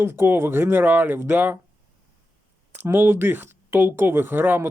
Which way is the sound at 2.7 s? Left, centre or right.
Right.